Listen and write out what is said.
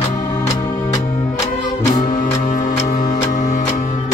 (no speech)